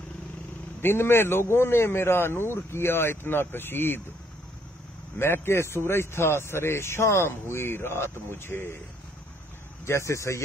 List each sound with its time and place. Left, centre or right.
0.7 s a man's voice: left
5.2 s a man's voice: left
9.8 s speech: left